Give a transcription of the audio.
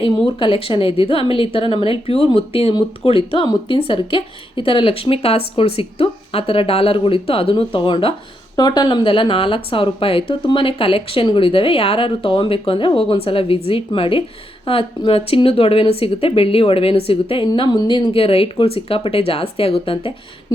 ಈ ಮೂರು ಕಲೆಕ್ಷನ್ ಇದ್ದಿದ್ದು. ಆಮೇಲೆ ಈ ಥರ ನಮ್ಮ ಮನೇಲಿ ಪ್ಯೂರ್ ಮುತ್ತುಗಳಿತ್ತು. ಆ ಮುತ್ತಿನ ಸರಕ್ಕೆ ಈ ಥರ ಲಕ್ಷ್ಮಿ ಕಾಸುಗಳು ಸಿಕ್ತು, ಆ ಥರ ಡಾಲರ್ಗಳಿತ್ತು, ಅದನ್ನು ತೊಗೊಂಡು. ಟೋಟಲ್ ನಮ್ಮದೆಲ್ಲ 4000 ರೂಪಾಯಿ ಆಯಿತು. ತುಂಬಾ ಕಲೆಕ್ಷನ್ಗಳಿದ್ದಾವೆ. ಯಾರು ತೊಗೊಬೇಕು ಅಂದರೆ ಹೋಗಿ ಒಂದ್ಸಲ ವಿಸಿಟ್ ಮಾಡಿ. ಚಿನ್ನದ ಒಡವೆನೂ ಸಿಗುತ್ತೆ, ಬೆಳ್ಳಿ ಒಡವೆನೂ ಸಿಗುತ್ತೆ. ಇನ್ನು ಮುಂದಿನಗೆ ರೇಟ್ಗಳು ಸಿಕ್ಕಾಪಟ್ಟೆ ಜಾಸ್ತಿ ಆಗುತ್ತಂತೆ.